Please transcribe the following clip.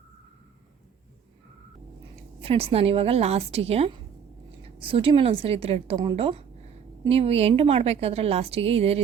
Friends, ನಾನಿವಾಗ ಲಾಸ್ಟಿಗೆ ಸೂಜಿ ಮೇಲೆ ಒಂದ್ಸರಿ ಥ್ರೆಡ್ ತೊಗೊಂಡು ನೀವು ಎಂಡ್ ಮಾಡಬೇಕಾದ್ರೆ ಲಾಸ್ಟಿಗೆ ಇದೇ.